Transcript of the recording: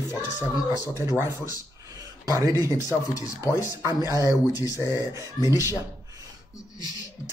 47 assorted rifles, parading himself with his boys, I mean, with his militia.